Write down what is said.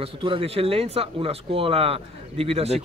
Una struttura d'eccellenza, una scuola di guida sicura.